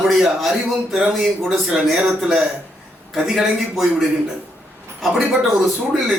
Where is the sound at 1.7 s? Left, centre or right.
Centre.